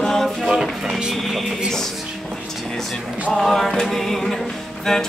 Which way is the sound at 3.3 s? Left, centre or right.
Centre.